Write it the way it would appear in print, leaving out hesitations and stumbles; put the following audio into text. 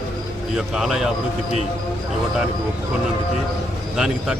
ఈ యొక్క ఆలయ అభివృద్ధికి ఇవ్వటానికి ఒప్పుకున్నందుకు దానికి తగ్గ.